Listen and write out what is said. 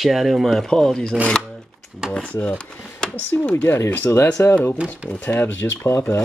Shadow, my apologies on that. But let's see what we got here. So that's how it opens. The tabs just pop out.